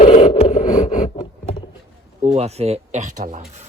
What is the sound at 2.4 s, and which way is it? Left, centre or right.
Speech, right.